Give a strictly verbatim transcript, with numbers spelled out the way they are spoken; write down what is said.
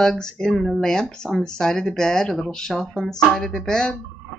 Plugs in the lamps on the side of the bed, a little shelf on the side of the bed.